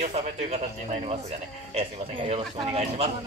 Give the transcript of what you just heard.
納めという形になりますがね、すいませんがよろしくお願いします。